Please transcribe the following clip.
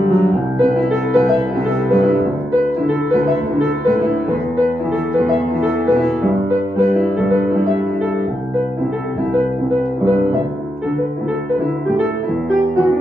(no speech)